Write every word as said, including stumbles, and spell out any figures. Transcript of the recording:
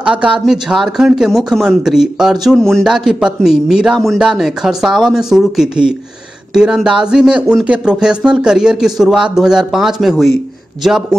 अकादमी झारखंड के मुख्यमंत्री अर्जुन मुंडा की पत्नी मीरा मुंडा ने खरसावां में शुरू की थी। तीरंदाजी में उनके प्रोफेशनल करियर की शुरुआत दो हज़ार पाँच में हुई, जब।